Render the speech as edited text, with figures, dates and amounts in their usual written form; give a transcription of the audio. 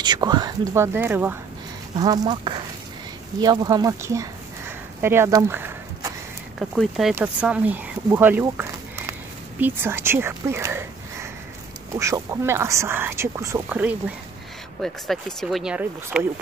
Два дерева, гамак. Я в гамаке. Рядом какой-то этот самый уголек, пицца, чих-пых, кусок мяса, чи кусок рыбы. Ой, кстати, сегодня рыбу свою.